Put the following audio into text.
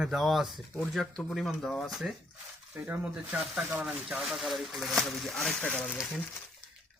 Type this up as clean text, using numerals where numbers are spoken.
দেওয়া আছে, পর্যাপ্ত পরিমাণ দেওয়া আছে। তো এটার মধ্যে চারটা কালার, আমি চারটা কালারই খুলে দেখাবো। যে আরেকটা কালার দেখেন।